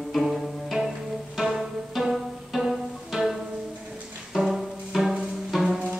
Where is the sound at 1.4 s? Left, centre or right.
Centre.